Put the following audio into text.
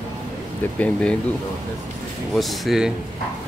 Dependendo, você.